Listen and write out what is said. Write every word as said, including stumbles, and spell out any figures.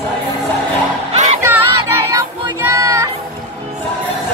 Ada ada yang punya.